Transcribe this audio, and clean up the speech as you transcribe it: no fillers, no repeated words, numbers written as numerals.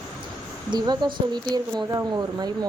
திவாகர் சொல்லிகிட்டே இருக்கும்போது அவங்க ஒரு மாதிரி.